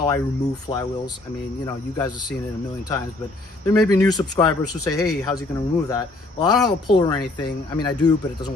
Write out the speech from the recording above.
I remove flywheels. I mean, you know, you guys have seen it a million times, but there may be new subscribers who say, hey, how's he going to remove that? Well, I don't have a puller or anything. I mean, I do, but it doesn't